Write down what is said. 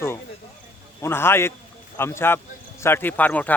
म्हणून हा एक आमच्यासाठी फार मोठा.